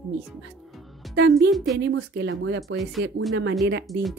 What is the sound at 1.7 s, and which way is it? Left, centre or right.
Speech, right.